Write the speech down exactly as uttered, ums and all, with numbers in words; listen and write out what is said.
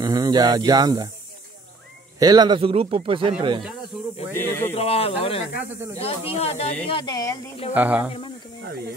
Uh-huh, ya, ya anda. Él anda a su grupo, pues siempre. Anda su grupo, él. Tiene sus trabajadores. Dos hijos, dos hijos de él, dice. Ajá.